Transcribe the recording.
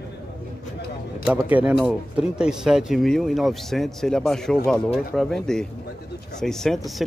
Ele estava querendo 37.900, ele abaixou o valor para vender. 600.